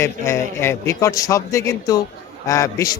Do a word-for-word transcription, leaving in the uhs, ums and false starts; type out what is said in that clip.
বিকট শব্দে কিন্তু বিস্ফোরণ।